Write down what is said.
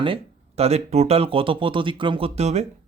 মানে তাদের টোটাল কত পথ অতিক্রম করতে হবে?